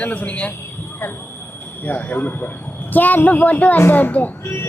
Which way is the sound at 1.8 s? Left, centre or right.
Left.